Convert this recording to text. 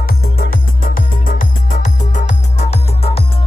(no speech)